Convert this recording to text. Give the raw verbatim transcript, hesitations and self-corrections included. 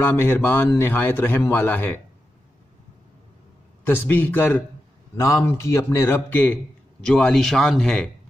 मेहरबान निहायत रहम वाला है। तस्बीह कर नाम की अपने रब के जो आलीशान है।